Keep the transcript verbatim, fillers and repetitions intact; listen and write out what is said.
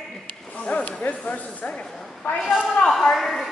That was a good first and second, though. Fight a little harder to.